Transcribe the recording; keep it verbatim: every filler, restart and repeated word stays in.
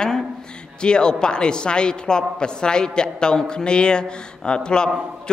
ជាឧបនិស្ស័យធ្លាប់ប្រស្រ័យតាក់ទងគ្នាធ្លាប់។